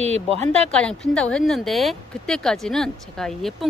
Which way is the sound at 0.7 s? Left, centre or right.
Centre.